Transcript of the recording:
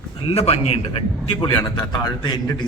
നല്ല ഭംഗിയുണ്ട്, അടിപൊളിയാണ്. താഴത്തെ എന്റെ.